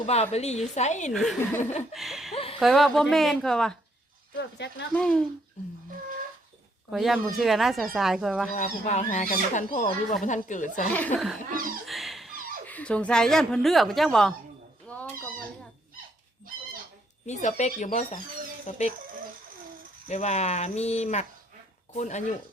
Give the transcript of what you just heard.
ผู้บ่าวไปลี่อยู่ไสนี่ ข่อยว่าบ่แม่นข่อยว่า ตัวไปจักเนาะ แม่นข่อยย่านบ่เชื่อนะสายๆข่อยว่า ว่าผู้บ่าวหากันบ่ทันพ่อหรือว่าบ่ทันเกิดซะ สงสัยย่านเพิ่นเลือกบ่จักบ่ บ่ก็บ่เลือก มีสเปคอยู่บ่ซะสเปคแบบว่ามีมักคนอายุ